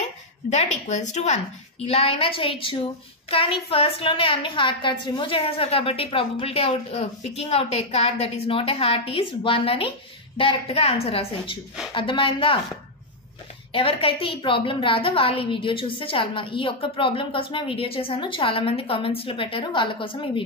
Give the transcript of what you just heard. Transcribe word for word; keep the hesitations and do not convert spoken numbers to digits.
That equals to one. ఇలా అయినా చేయొచ్చు, కానీ ఫస్ట్లోనే అన్ని heart cards remove చేసేసారు కాబట్టి probability out picking out a card that is not a heart is one అని డైరెక్ట్గా ఆన్సర్ రాసేయచ్చు. అర్థమైందా? ఎవరికైతే ఈ ప్రాబ్లం రాదో వాళ్ళు ఈ వీడియో చూస్తే చాలా, ఈ ఒక్క ప్రాబ్లం కోసమే వీడియో చేశాను. చాలా మంది కామెంట్స్లో పెట్టారు, వాళ్ళ కోసం ఈ వీడియో.